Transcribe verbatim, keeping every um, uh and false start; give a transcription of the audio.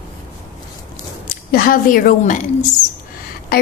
You have a romance. A